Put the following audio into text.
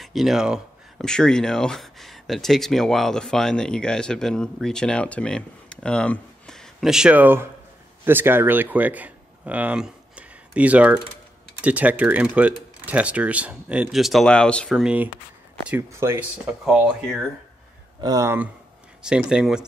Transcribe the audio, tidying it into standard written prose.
You know, I'm sure you know that it takes me a while to find that you guys have been reaching out to me. I'm going to show this guy really quick. These are detector input testers. It just allows for me to place a call here. Same thing with